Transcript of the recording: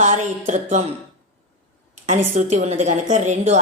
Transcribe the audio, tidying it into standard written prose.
కారయితృత్వం అని శృతి ఉన్నది కనుక రెండు.